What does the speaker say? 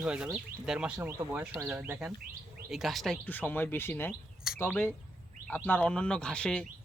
হয়ে যাবে, 1.5 মাসের মতো বয়স হয়ে যাবে। দেখেন এই ঘাসটা একটু সময় বেশি নেয়, তবে আপনার অন্যান্য ঘাসে।